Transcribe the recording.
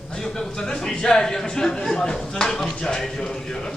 Hayır yok, ben utanırım. Rica ediyorum. Utanırım. Rica ediyorum diyorum.